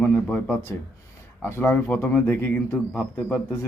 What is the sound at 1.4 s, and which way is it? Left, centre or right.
Speech, left.